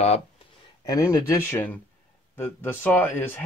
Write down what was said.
And in addition, the saw is